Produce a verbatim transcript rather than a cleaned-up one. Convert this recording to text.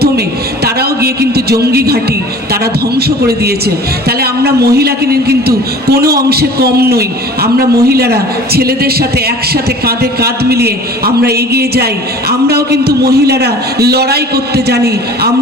মাধ্যমে তারাও গিয়ে কিন্তু জঙ্গি ঘাঁটি তারা ধ্বংস করে দিয়েছে। তাহলে আমরা মহিলা কিন্তু কোনো অংশে কম নই। আমরা মহিলারা ছেলেদের সাথে একসাথে কাঁধে কাঁধ মিলিয়ে আমরা এগিয়ে যাই। আমরাও কিন্তু মহিলারা লড়াই করতে জানি। আমরা।